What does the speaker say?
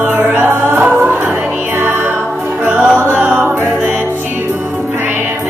Oh, honey, I'll roll over, let you cram.